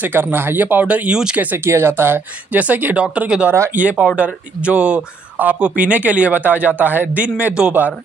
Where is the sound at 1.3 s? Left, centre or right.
Right.